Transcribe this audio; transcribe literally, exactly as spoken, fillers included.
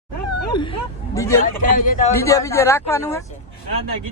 DJ DJ બીજે રાખવાનું હે? ના ના.